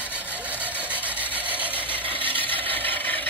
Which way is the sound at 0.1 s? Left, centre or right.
Right.